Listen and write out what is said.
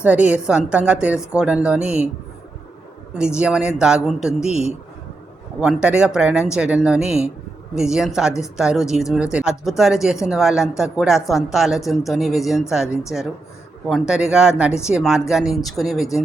సరే, సొంతంగా తెలుసుకోవడంలోని విజయం అనేది దాగుంటుంది. ఒంటరిగా ప్రయాణం చేయడంలోని విజయం సాధిస్తారు జీవితంలో. అద్భుతాలు చేసిన వాళ్ళంతా కూడా సొంత ఆలోచనతోనే విజయం సాధించారు. ఒంటరిగా నడిచే మార్గాన్ని ఎంచుకుని విజయం.